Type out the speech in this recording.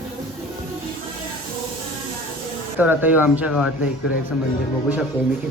तर आता ह्यो आमच्या गावातलं एकविरायचं मंदिर बघू शकतो मी.